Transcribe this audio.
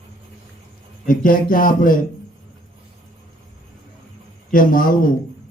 કે ક્યાં ક્યાં આપણે કેમ હાલવું.